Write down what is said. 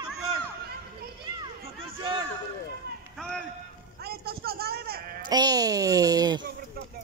Е!